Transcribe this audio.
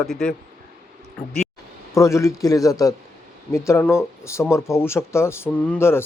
तिथे दीप प्रज्वलित केले जातात. मित्रांनो, समोर पाहू शकता सुंदर.